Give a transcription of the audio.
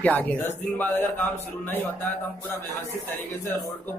के आगे। 10 दिन बाद अगर काम शुरू नहीं होता है तो हम पूरा व्यवस्थित तरीके से रोड को।